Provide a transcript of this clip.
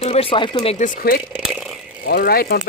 Little bit, so I have to make this quick. All right, not.